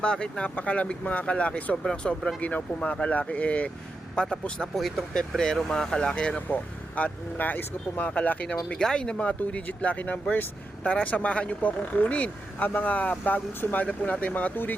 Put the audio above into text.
Bakit napakalamig, mga kalaki? Sobrang sobrang ginaw po, mga kalaki. Eh, patapos na po itong Pebrero, mga kalaki. Ano po? At nais ko po, mga kalaki, na mamigay ng mga 2-digit lucky numbers. Tara, samahan niyo po akong kunin ang mga bagong sumada po natin, mga 2-digit.